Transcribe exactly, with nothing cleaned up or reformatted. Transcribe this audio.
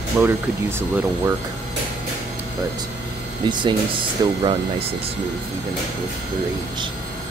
Motor could use a little work, but these things still run nice and smooth even with their age.